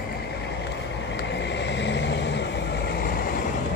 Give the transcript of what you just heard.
(no speech)